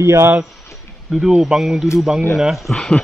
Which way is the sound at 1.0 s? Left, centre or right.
Centre.